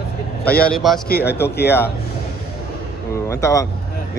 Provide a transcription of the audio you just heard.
Tayar lebar sikit, itu okey lah. Oh, mantap bang.